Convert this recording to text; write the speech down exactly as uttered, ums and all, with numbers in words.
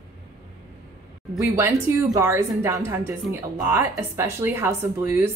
We went to bars in Downtown Disney a lot, especially House of Blues.